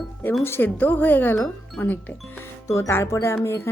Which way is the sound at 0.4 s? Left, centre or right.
Left.